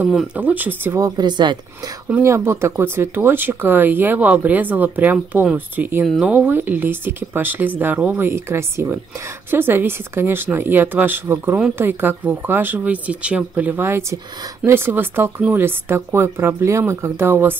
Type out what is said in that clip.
Лучше всего обрезать. У меня был такой цветочек, я его обрезала прям полностью, и новые листики пошли здоровые и красивые. Все зависит, конечно, и от вашего грунта, и как вы ухаживаете, чем поливаете. Но если вы столкнулись с такой проблемой, когда у вас